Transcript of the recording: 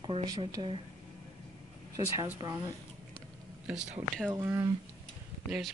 Quarters right there. It says Hasbro on it. There's the hotel room. There's